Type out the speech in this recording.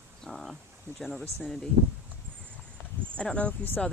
The general vicinity. I don't know if you saw